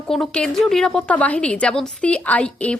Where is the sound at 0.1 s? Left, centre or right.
Centre.